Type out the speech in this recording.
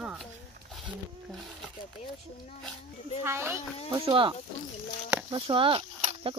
Bố xua. Bố xua.